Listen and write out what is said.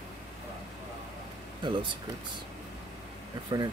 I love secrets. Inferno.